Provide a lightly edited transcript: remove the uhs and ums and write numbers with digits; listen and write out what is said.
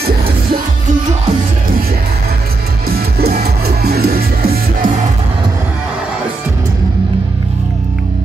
(no speech)